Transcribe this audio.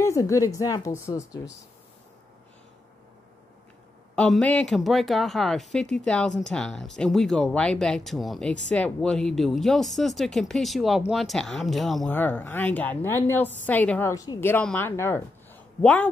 Here's a good example, sisters. A man can break our heart 50,000 times and we go right back to him, except what he do. Your sister can piss you off one time. I'm done with her. I ain't got nothing else to say to her. She get on my nerve. Why?